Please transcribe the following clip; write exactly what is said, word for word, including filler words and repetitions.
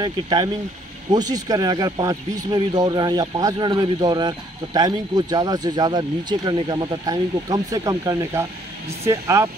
कि टाइमिंग कोशिश करें, अगर पाँच बीस में भी दौड़ रहे हैं या पाँच मिनट में भी दौड़ रहे हैं तो टाइमिंग को ज़्यादा से ज़्यादा नीचे करने का, मतलब टाइमिंग को कम से कम करने का, जिससे आप।